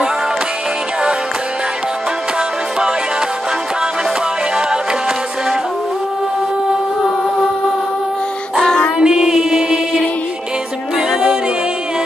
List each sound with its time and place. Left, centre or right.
4.6 s music: centre
8.6 s music: centre
9.0 s music: centre
11.0 s music: centre